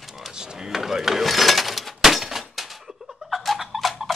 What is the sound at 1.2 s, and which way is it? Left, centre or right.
Breaking, centre.